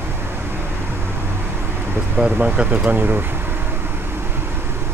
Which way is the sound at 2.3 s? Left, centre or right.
Right.